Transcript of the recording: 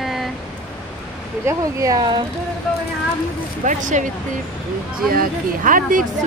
पूजा हो गया। वट सावित्री पूजा की हार्दिक।